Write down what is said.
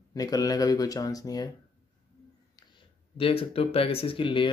निकलने का भी कोई चांस नहीं है। देख सकते हो पेगासस की लेयर।